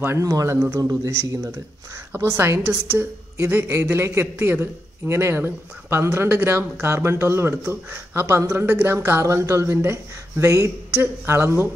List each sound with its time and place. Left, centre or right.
0.2 s speech: right
0.7 s a man's voice: right
3.0 s a man's voice: right